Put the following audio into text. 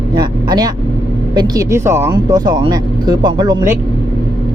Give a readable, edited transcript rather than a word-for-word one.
เนี่ยอันเนี้ย เป็นขีดที่2ตัว2เนี่ยคือปล่องพัดลมเล็ก